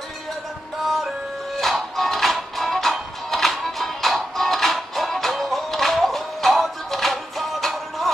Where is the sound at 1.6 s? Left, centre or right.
Centre.